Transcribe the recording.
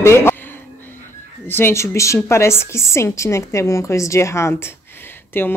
Gente, o bichinho parece que sente, né, que tem alguma coisa de errado. Tem uma